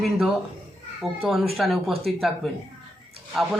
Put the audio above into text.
বৃন্দ উক্ত অনুষ্ঠানে উপস্থিত থাকবেন। আপনার।